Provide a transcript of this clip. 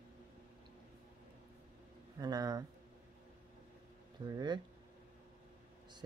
하나, 둘,